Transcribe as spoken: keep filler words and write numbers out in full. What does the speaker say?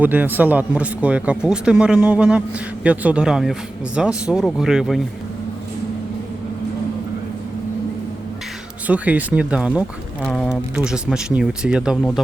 Буде салат морської капусти маринована п'ятсот грамів за сорок гривень. Сухий сніданок, дуже смачні оці, я давно